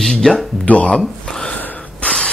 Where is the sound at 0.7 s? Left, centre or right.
Left.